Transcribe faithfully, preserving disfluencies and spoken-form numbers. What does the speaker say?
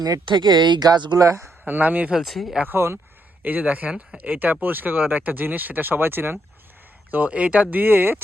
Net থেকে এই গাছগুলা নামিয়ে ফেলছি। এখন এই যে দেখেন, এটা পরিষ্কার করার একটা জিনিস, সেটা সবাই চিনেন। তো এটা দিয়ে।